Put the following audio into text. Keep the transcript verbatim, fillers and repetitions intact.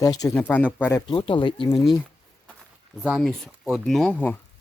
Те щось, напевно, переплутали, і мені замість одного.